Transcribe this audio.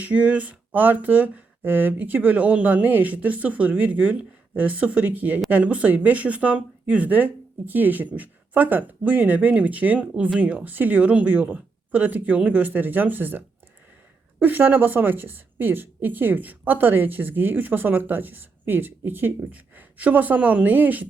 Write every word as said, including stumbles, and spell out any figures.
yüz artı iki bölü ondan neye eşittir? sıfır virgül sıfır ikiye. Yani bu sayı beş yüz tam yüzde ikiye eşitmiş. Fakat bu yine benim için uzun yol. Siliyorum bu yolu. Pratik yolunu göstereceğim size. üç tane basamak çiz. bir, iki, üç. At araya çizgiyi üç basamak daha çiz. bir, iki, üç. Şu basamağım neye eşit?